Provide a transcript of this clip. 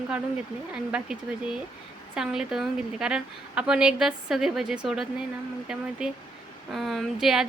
काढून घेतले आणि बाकीचे भजे चांगले तळून घेतले, कारण आपण एकदाच सगळे भजे सोडत नाही ना, मग त्यामुळे ते जे आधी.